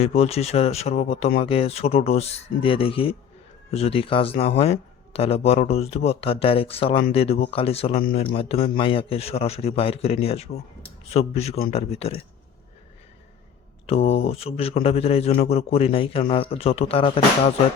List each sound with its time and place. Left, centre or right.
0.0 s speech: left
13.8 s speech: left